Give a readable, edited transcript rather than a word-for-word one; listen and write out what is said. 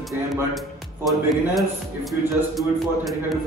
सकते हैं, but for beginners if you just do it for 35 to